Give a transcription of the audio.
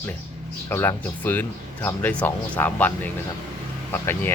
เนี่ยกำลังจะฟื้นทำได้2-3 วันเองนะครับผักกระแย